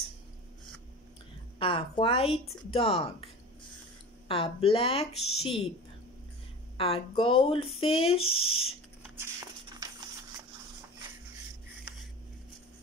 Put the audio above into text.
A white dog, a black sheep, a goldfish.